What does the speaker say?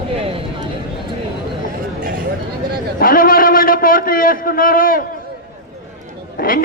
10వ రౌండ్ పూర్తి చేసుకున్నారు.